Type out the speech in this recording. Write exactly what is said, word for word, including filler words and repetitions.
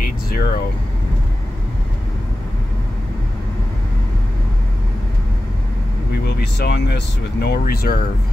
Eight zero. We will be selling this with no reserve.